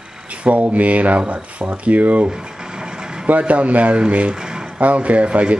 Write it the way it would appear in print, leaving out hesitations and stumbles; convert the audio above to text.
Trolled me, and I was like, fuck you. But it doesn't matter to me. I don't care if I get